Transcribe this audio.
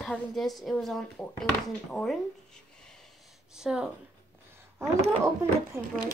Having this, it was in orange. So I was gonna open the paintbrush.